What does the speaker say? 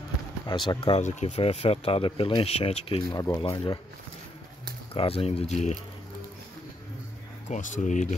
Essa casa aqui foi afetada pela enchente aqui em Lagolândia. Casa ainda de construída.